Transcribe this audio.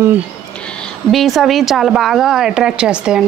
బీస్ అవి చాలా బాగా అట్రాక్ట్ చేస్తాయండి.